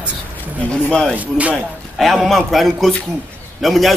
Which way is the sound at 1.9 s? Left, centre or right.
Centre.